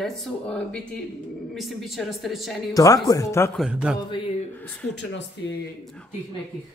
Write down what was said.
Decu biti, mislim, bit će rasterećeni u smislu Tako je, da. Skučenosti tih nekih.